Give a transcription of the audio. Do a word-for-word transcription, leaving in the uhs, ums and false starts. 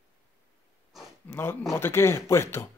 No, no te quedes expuesto.